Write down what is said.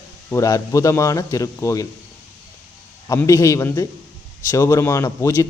ஒரு அற்புதமான திருக்கோயில். அம்பிகை சிவபெருமானை பூஜித்த.